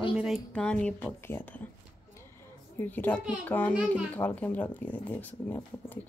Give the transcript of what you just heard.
और मेरा एक कान ये पक गया था क्योंकि रात में कान में निकाल के हम रख दिए थे। देख सकते हैं, आप लोग को।